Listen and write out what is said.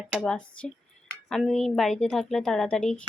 একটা বাজছে। আমি বাড়িতে থাকলে তাড়াতাড়ি।